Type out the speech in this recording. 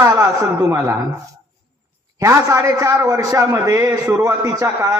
आला असेल तुम्हाला. ह्या 4.5 वर्षामध्ये सुरुवातीच्या काळात.